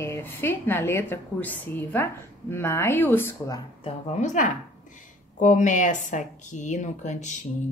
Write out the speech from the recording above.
F na letra cursiva maiúscula. Então, vamos lá. Começa aqui no cantinho.